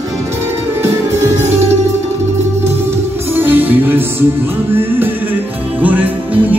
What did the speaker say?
Bile su plave gore u.